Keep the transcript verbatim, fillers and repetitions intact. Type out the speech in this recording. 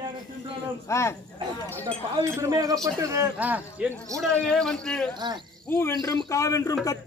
சென்றாலும் அந்த பாவி பெருமையாகப்பட்டது என் கூடவே வந்து பூவென்றும் காவென்றும் கத்து.